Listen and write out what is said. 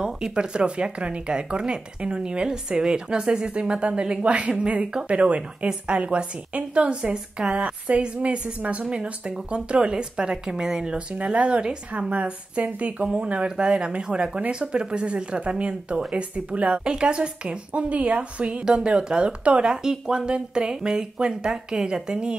Hipertrofia crónica de cornetes en un nivel severo. No sé si estoy matando el lenguaje médico, pero bueno, es algo así. Entonces, cada 6 meses más o menos tengo controles para que me den los inhaladores. Jamás sentí como una verdadera mejora con eso, pero pues es el tratamiento estipulado. El caso es que un día fui donde otra doctora y cuando entré me di cuenta que ella tenía